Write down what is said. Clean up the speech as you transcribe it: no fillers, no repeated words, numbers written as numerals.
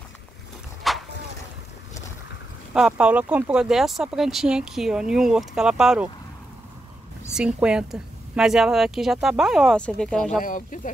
Ó, a Paula comprou dessa plantinha aqui, ó, em um horto que ela parou. 50. Mas ela aqui já tá maior, você vê que ela já... Maior porque tá.